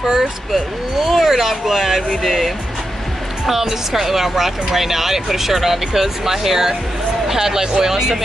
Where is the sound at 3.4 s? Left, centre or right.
Centre.